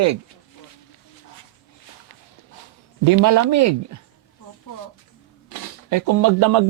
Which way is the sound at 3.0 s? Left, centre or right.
Right.